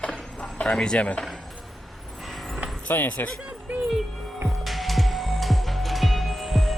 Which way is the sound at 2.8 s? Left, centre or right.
Left.